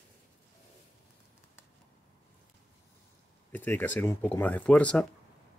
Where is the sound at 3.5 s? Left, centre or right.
Centre.